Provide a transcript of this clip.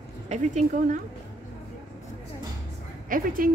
Everything go now? Everything.